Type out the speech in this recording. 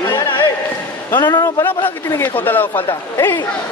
No, no, no, no, pará, pará, que tiene que descontar la dos falta. ¡Ey!